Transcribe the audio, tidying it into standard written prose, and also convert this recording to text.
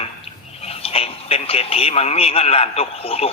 ให้เป็นเศรษฐีมั่งมีเงินล้านทุกผู้ทุก